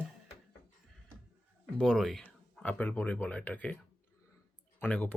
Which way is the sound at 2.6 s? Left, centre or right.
Left.